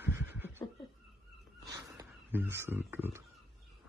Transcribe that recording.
He's so good.